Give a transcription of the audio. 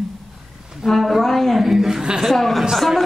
Ryan. So some of